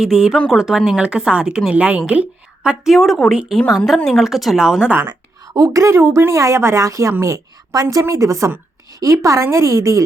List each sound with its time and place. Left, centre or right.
0.0 s speech: centre
1.0 s speech: centre
1.7 s speech: right
2.8 s a woman's voice: centre
5.0 s a sound: right
6.0 s a woman's voice: right
8.0 s a woman's voice: right